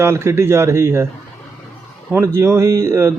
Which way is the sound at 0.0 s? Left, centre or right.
Right.